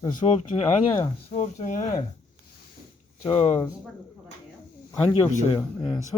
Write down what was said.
수업 중에 아니에요. 수업 중에 저 뭐가 녹화가 돼요? 관계 없어요. 예.